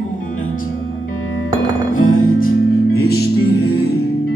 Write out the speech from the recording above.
Net weit isch die He.